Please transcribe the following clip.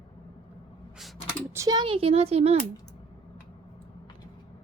취향이긴 하지만.